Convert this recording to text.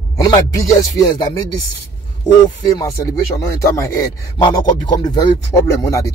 One of my biggest fears that made this whole fame and celebration not enter my head, man, not become the very problem when I dey.